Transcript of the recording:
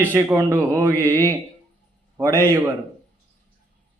ಕೊಂಡು ಹೋಗಿ ಹೊಡೆಯುವರು.